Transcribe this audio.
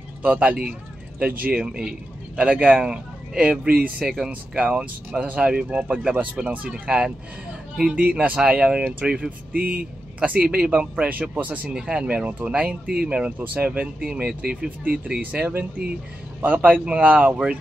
Totally, the GMA. Talagang every second counts. Masasabi mo paglabas po ng sinihan, hindi nasayang yung 350 kasi iba-ibang presyo po sa sinihan. Merong 290, merong 270, may 350, 370. Kapag mga world